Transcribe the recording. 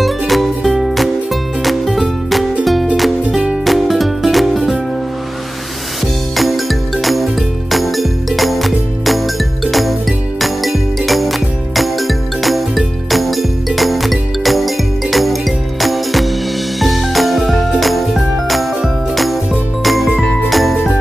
(no speech)